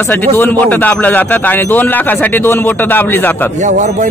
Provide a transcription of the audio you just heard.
साठी दोन बोट दाबलं जातात आणि 2 लाखासाठी दोन बोट दाबली जातात. या.